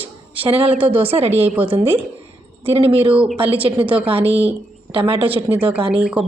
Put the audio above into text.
శనగలతో దోశ రెడీ అయిపోతుంది. దీనిని మీరు పల్లి చట్నీతో కానీ, టమాటో చట్నీతో కానీ, కొబ్బరి.